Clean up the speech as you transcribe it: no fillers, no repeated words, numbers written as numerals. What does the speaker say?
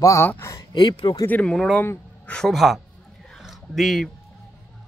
বা এই প্রকৃতির মনোরম শোভা, দি।